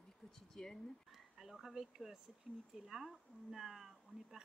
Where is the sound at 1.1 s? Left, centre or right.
Centre.